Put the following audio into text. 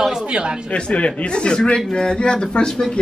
No, it's steal actually. Yeah, steal, yeah. This is rigged, man. You had the first pick.